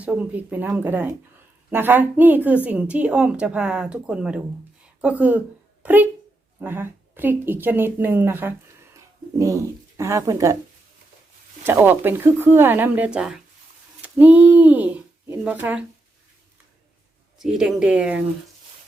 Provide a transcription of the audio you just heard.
ส้มพริกไปน้ำก็ได้ นะคะ นี่คือสิ่งที่อ้อมจะพาทุกคนมาดู ก็คือพริกนะคะ พริกอีกชนิดหนึ่งนะคะ นี่นะคะเพิ่นก็ จะออกเป็นเครือๆน้ำเด้อจ้ะ นี่เห็นบ่คะ สีแดงๆ